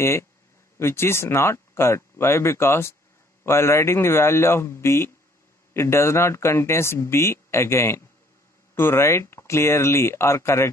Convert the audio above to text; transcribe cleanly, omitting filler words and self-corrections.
A, which is not correct. Why? Because while writing the value of B, it does not contains B again. To write clearly or correctly.